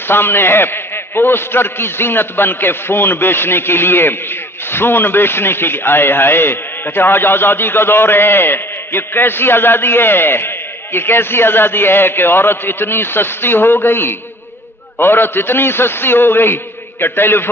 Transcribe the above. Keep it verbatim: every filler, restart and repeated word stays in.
सामने है, पोस्टर की जीनत बन के फोन बेचने के लिए, फोन बेचने के लिए आए हाय। कहते आज आजादी का दौर है। ये कैसी आजादी है, ये कैसी आजादी है कि औरत इतनी सस्ती हो गई, औरत इतनी सस्ती हो गई कि टेलीफोन।